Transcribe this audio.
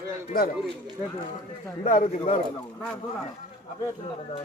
இந்தாங்க. இந்தா இருக்கு, இந்தா இருக்கு.